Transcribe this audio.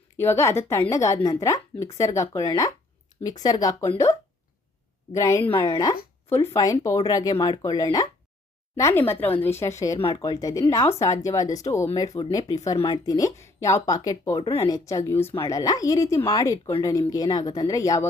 ಇವಾಗ ಅದು ತಣ್ಣಗಾದ ನಂತರ ಮಿಕ್ಸರ್ಗೆ ಹಾಕ್ಕೊಳ್ಳೋಣ. ಮಿಕ್ಸರ್ಗೆ ಹಾಕ್ಕೊಂಡು ಗ್ರೈಂಡ್ ಮಾಡೋಣ. ಫುಲ್ ಫೈನ್ ಪೌಡ್ರಾಗೆ ಮಾಡ್ಕೊಳ್ಳೋಣ. ನಾನು ನಿಮ್ಮ ಹತ್ರ ಒಂದು ವಿಷಯ ಶೇರ್ ಮಾಡ್ಕೊಳ್ತಾ ಇದ್ದೀನಿ. ನಾವು ಸಾಧ್ಯವಾದಷ್ಟು ಹೋಮ್ ಮೇಡ್ ಫುಡ್ನೇ ಪ್ರಿಫರ್ ಮಾಡ್ತೀನಿ. ಯಾವ ಪಾಕೆಟ್ ಪೌಡ್ರು ನಾನು ಹೆಚ್ಚಾಗಿ ಯೂಸ್ ಮಾಡಲ್ಲ. ಈ ರೀತಿ ಮಾಡಿ ಇಟ್ಕೊಂಡ್ರೆ ನಿಮ್ಗೆ ಏನಾಗುತ್ತೆ ಅಂದರೆ ಯಾವ